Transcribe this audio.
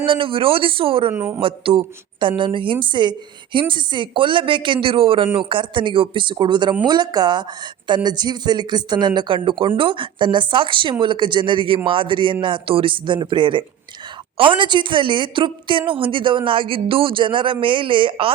ತನ್ನನ್ನು ವಿರೋಧಿಸುವವರನ್ನು ಮತ್ತು ತನ್ನನ್ನು ಹಿಂಸಿಸಿ ಕೊಲ್ಲಬೇಕೆಂದಿರುವವರನ್ನು ಕರ್ತನಿಗೆ ಒಪ್ಪಿಸಿಕೊಡುವುದರ ಮೂಲಕ ತನ್ನ ಜೀವಿತದಲ್ಲಿ ಕ್ರಿಸ್ತನನ್ನು ಕಂಡುಕೊಂಡು ತನ್ನ ಸಾಕ್ಷಿಯ ಮೂಲಕ ಜನರಿಗೆ ಮಾದರಿಯನ್ನು ತೋರಿಸಿದನು ಪ್ರಿಯರೇ. ಅವನ ಜೀವಿತದಲ್ಲಿ ತೃಪ್ತಿಯನ್ನು ಹೊಂದಿದವನಾಗಿದ್ದು ಜನರ ಮೇಲೆ.